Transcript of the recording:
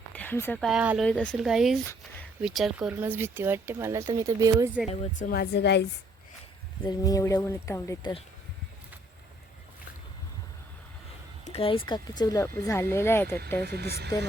त्यांचं काय हाल होत असेल गाईज, विचार करूनच भीती वाटते मला. तर मी तर बेहोश झाले माझं गाईज, जर मी एवढ्या उन्हात थांबले तर. गाईज, काकीचं झालेलं आहे वाटतं, असं दिसतंय.